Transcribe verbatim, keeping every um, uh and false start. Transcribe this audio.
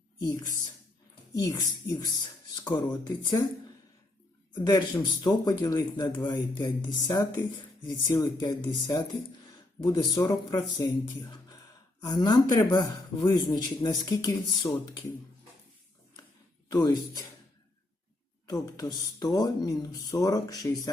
Х. Х, Х скоротиться. Одержимо сто поділити на два і п'ять десятих, дві цілих п'ять десятих буде сорок відсотків. А нам треба визначити, на скільки відсотків. Тобто, тобто сто мінус сорок, шістдесят.